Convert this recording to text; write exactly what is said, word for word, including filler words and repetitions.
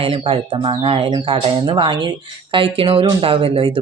ആയാലും പഴുത്ത മാങ്ങ ആയാലും കടയിൽ നിന്ന് വാങ്ങി കഴിക്കണവരും ഉണ്ടാവുമല്ലോ. ഇത്.